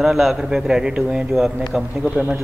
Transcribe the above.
लाख रुपए क्रेडिट हुए हैं जो आपने कंपनी को पेमेंट।